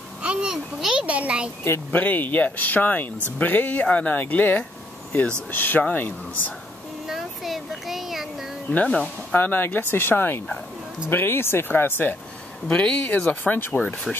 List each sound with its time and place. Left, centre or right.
0.2 s a child's voice: centre
1.0 s a child's voice: centre
1.6 s speech: left
2.0 s speech: left
7.1 s a sound: centre
9.3 s speech: left
12.6 s speech: centre